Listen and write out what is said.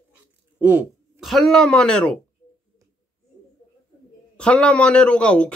오, 칼라마네로. 칼라마네로가.